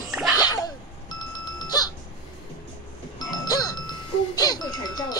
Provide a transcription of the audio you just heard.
公众会传召。